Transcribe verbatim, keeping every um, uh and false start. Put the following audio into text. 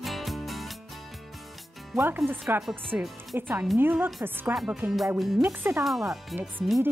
Welcome to Scrapbook Soup. It's our new look for scrapbooking where we mix it all up, mix media.